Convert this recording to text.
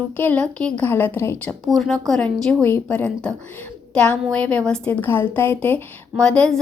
केलं की घालत राहायचं पूर्ण करंजी होईपर्यंत, त्यामुळे व्यवस्थित घालता येते. मध्येच.